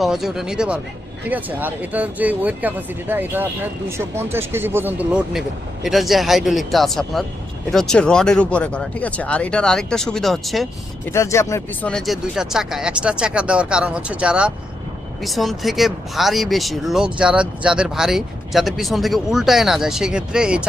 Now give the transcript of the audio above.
সহজে ওটা নিতে পারবেন, ঠিক আছে। আর এটার যে ওয়েট ক্যাপাসিটিটা, এটা আপনার 250 কেজি পর্যন্ত লোড নেবে। এটার যে হাইড্রোলিকটা আছে আপনার, এটা হচ্ছে রডের উপরে করা, ঠিক আছে। আর এটার আরেকটা সুবিধা হচ্ছে, এটার যে আপনার পিছনে যে দুইটা চাকা, এক্সট্রা চাকা দেওয়ার কারণ হচ্ছে যারা পিছন থেকে ভারী বেশি লোক, যাদের ভারী, যাতে পিছন থেকে উল্টায় না যায়, সেক্ষেত্রে এই